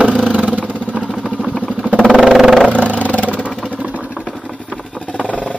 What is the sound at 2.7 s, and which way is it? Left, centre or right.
Vehicle, right.